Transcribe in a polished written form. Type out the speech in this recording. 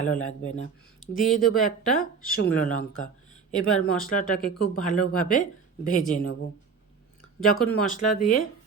লাগবে না। দিয়ে দেবো একটা শুকনো লঙ্কা। এবার মশলাটাকে খুব ভালোভাবে ভেজে নেব। যখন মশলা দিয়ে